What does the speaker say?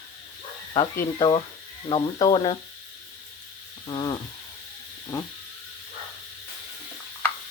เขากินโตหนมโตเนอะ